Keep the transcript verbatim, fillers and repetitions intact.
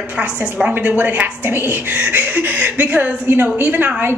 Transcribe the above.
Process longer than what it has to be. Because, you know, even I